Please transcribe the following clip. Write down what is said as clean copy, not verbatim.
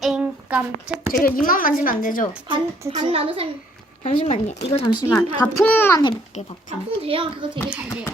앵감. 제가 니만 만지면 안 되죠? 반 나누세요. 잠시만요. 이거 잠시만. 바풍만 해볼게. 바풍. 바풍 돼요. 그거 되게 잘 돼요.